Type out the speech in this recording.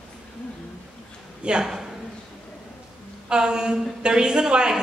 Yeah. The reason why I